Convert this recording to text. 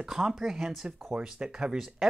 A comprehensive course that covers